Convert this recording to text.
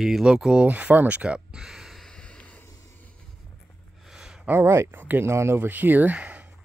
The local Farmer's Cup. All right, we're getting on over here.